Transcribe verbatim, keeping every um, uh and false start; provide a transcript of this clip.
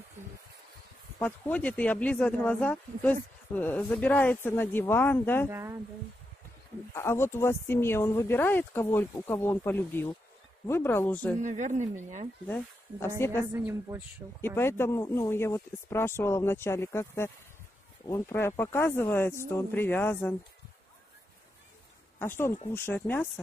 Подходит и облизывает Да. глаза, то есть э, забирается на диван, да? Да, да. А вот у вас в семье он выбирает, кого, у кого он полюбил? Выбрал уже? Ну, наверное, меня. Да? А всех ос- Да, я за ним больше И ухаживаю. поэтому, ну, я вот спрашивала вначале, как-то он показывает, что он Ну, привязан. А что он кушает? Мясо?